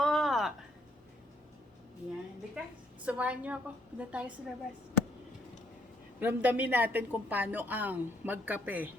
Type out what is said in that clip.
Yan, lika, samahan niyo ako. Punta tayo sa labas. Ramdamin natin kung paano ang magkape.